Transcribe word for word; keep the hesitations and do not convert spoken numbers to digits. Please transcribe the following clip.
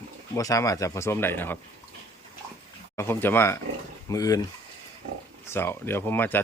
บ่สามารถจะผสมได้นะครับ ผมจะมา มืออื่น เสาร์เดี๋ยวผมมาจัด